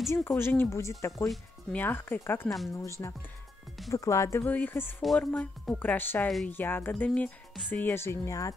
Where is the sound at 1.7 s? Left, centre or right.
Left.